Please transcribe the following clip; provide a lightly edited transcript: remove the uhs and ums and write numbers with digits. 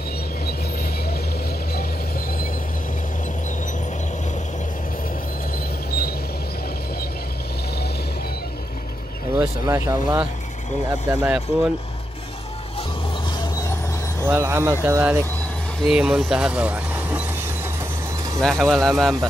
الوسع ما شاء الله من أبدى ما يكون، والعمل كذلك في منتهى الروعة نحو الأمام بس.